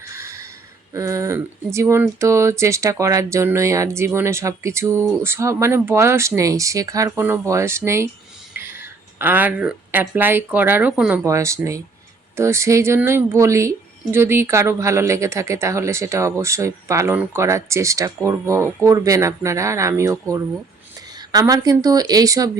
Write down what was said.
জীবন তো চেষ্টা করার জন্যই, আর জীবনে সব কিছু সব মানে বয়স নেই, শেখার কোনো বয়স নেই, আর অ্যাপ্লাই করারও কোনো বয়স নেই। তো সেই জন্যই বলি, যদি কারো ভালো লেগে থাকে তাহলে সেটা অবশ্যই পালন করার চেষ্টা করবেন আপনারা, আর আমিও করব। আমার কিন্তু এইসব।